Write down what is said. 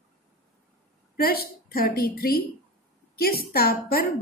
प्रश्न 33, किस ताप पर